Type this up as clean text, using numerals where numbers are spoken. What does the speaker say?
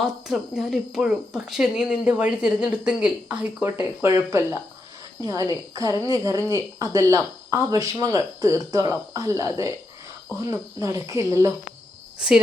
മാത്രം ഞാനെപ്പോഴും. പക്ഷേ നീ നിന്റെ വഴി തിരഞ്ഞെടുത്തെങ്കിൽ ആയിക്കോട്ടെ, കുഴപ്പമില്ല. ഞാൻ കരഞ്ഞ് കരഞ്ഞ് അതെല്ലാം ആ വിഷമങ്ങൾ തീർത്തോളാം, അല്ലാതെ ഒന്നും നടക്കില്ലല്ലോ.